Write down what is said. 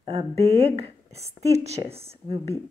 big stitches will be